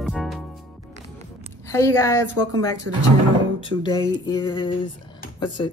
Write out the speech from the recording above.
Hey you guys, welcome back to the channel. Today is, what's it?